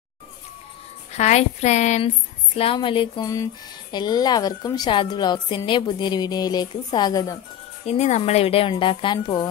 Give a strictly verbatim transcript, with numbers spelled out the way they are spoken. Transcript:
Hi friends, അസ്സലാമു അലൈക്കും. എല്ലാവർക്കും ഷാദ് വ്ളോഗ്സിന്റെ പുതിയൊരു വീഡിയോയിലേക്ക് സ്വാഗതം. ഇന്ന് നമ്മളിവിടെ ഉണ്ടാക്കാൻ പോകുന്നത്